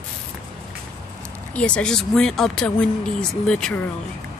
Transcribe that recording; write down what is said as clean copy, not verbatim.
Yes, I just went up to Wendy's, literally.